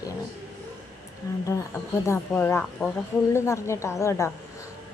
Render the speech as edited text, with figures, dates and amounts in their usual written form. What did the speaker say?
അപ്പോൾ ഇതാ പുഴ ഫുള്ള് നിറഞ്ഞിട്ടാ. അത് കേട്ടോ.